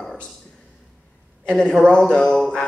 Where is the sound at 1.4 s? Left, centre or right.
Centre.